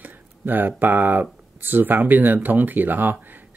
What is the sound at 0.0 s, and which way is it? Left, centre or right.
Speech, right.